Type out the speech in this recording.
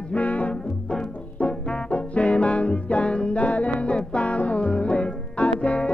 Shame and scandal in the family. I say.